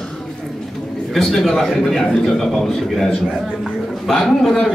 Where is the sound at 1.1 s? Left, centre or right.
Centre.